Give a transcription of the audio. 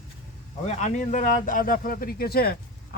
હવે આની અંદર આ દાખલા તરીકે છે.